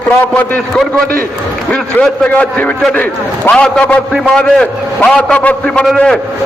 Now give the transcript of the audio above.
Properties కొనుక్కోండి, మీరు స్వేచ్ఛగా జీవించండి. పాత బస్తీ మాదే, పాత బస్తీ మనదే.